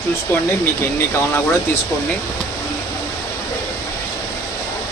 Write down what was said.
చూసుకోండి, మీకు ఎన్ని కావాలన్నా కూడా తీసుకోండి.